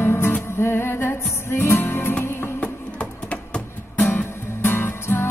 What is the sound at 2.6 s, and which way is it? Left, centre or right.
Music, centre.